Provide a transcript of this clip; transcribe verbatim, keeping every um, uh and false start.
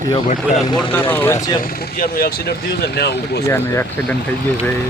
ઓલા કોરતાનો વચ્ચે ખૂટિયાનું એક્સિડન્ટ થયું છે ને, ત્યાં ઊભો છું. એક્સિડન્ટ થઈ ગયું છે.